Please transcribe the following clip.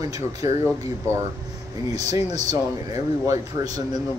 Into a karaoke bar and you sing the song and every white person in the